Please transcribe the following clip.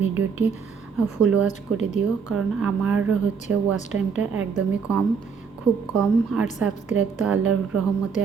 ভিডিওটি full watch করে দিও, কারণ আমার হচ্ছে ওয়াচ টাইমটা একদমই কম, খুব কম। আর সাবস্ক্রাইব তো আল্লাহর রহমতে।